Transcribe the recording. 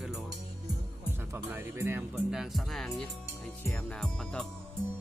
Kết nối. Sản phẩm này thì bên em vẫn đang sẵn hàng nhé, anh chị em nào quan tâm.